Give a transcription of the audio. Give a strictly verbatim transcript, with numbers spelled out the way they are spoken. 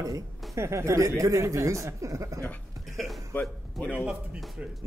Good, good interviews. Yeah. But, you know, Why do you have to be trade?